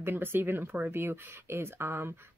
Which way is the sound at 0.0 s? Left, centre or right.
Right.